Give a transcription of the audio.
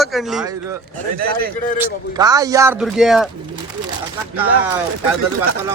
कंडली काय यार दुर्ग्या. काय?